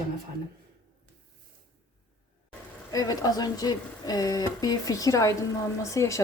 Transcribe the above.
Efendim. Evet, az önce bir fikir aydınlanması yaşadım.